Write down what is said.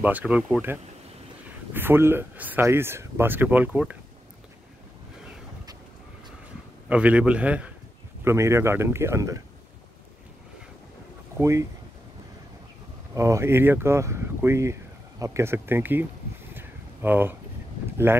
Basketball court है, full size basketball court available है plumeria garden के अंदर। कोई एरिया का कोई आप कह सकते हैं कि लैंड।